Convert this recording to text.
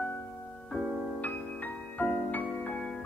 (no speech)